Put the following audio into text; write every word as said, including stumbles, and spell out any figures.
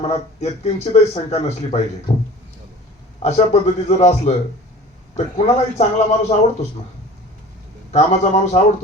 मनात यत्किंचितही शंका नसली पाहिजे. अशा पद्धती जर असलं तर कुणालाही चांगला माणूस आवडतोच ना, कामाचा माणूस आवडतो.